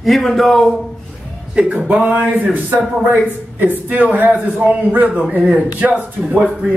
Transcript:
Even though it combines and separates, it still has its own rhythm and it adjusts to what's being